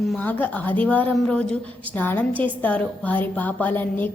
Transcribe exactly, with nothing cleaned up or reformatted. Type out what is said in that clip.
మాఘ ఆదివారం రోజు స్నానం చేస్తారో వారి పాపాలన్నీ.